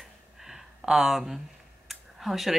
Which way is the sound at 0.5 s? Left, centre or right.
Centre.